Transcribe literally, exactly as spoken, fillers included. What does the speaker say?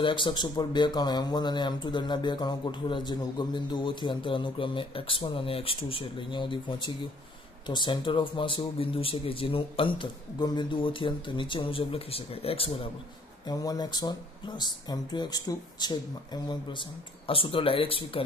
X અક્ષ ઉપર બે કણો એમ વન અને એમ ટુ દળના બે કણો ગોઠવેલા, જેનું ઉગમ બિંદુ ઓથી અંતર અનુક્રમે એક્સ વન અને એક્સ ટુ છે, એટલે અહીંયા સુધી પહોંચી ગયું. તો સેન્ટર ઓફ માસ એવું બિંદુ છે કે જેનું અંતર, ઉગમ બિંદુ ઓથી અંતર નીચે મુજબ લખી શકાય: એક્સ બરાબર M one X one plus M two X two છેદમાં M one plus M two. આ સૂત્ર ડાયરેક્ટ સ્વીકાર.